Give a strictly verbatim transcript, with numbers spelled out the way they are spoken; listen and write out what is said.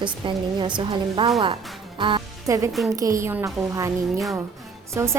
Spend ninyo. So, halimbawa, uh, seventeen K yung nakuha ninyo. So,